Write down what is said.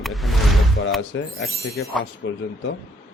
এখানে উল্লেখ করা আছে 1 থেকে 5 পর্যন্ত।